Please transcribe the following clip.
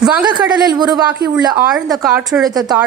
வங்கக்கடலில் உருவாகியுள்ள ஆழ்ந்த காற்றழுத்த.